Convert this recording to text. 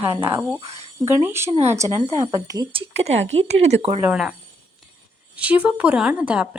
ನಾವು ಗಣೇಶನ ಜನನದ ಬಗ್ಗೆ ಚಿಕ್ಕದಾಗಿ ತಿಳಿದುಕೊಳ್ಳೋಣ. ಶಿವಪುರಾಣದ.